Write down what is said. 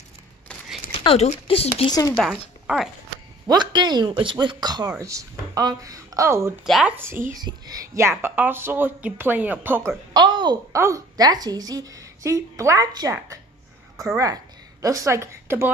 Oh, dude, this is B7 back. Alright. What game is with cards? Oh, that's easy. Yeah, but also you're playing a poker. Oh, that's easy. See, blackjack. Correct. Looks like the